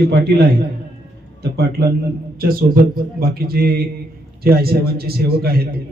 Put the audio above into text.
पाटील आहेत, तर पाटलांच्या सोबत बाकीचे जे आईसाहेबांचे सेवक आहेत.